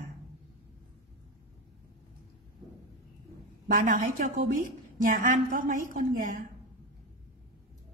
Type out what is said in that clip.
Bạn nào hãy cho cô biết nhà An có mấy con gà?